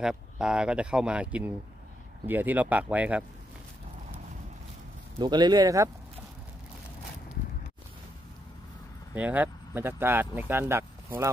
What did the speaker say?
ครับปลาก็จะเข้ามากิน เหยื่อที่เราปักไว้ครับ ดูกันเรื่อยๆนะครับ เนี่ยครับบรรยากาศในการดักของเรา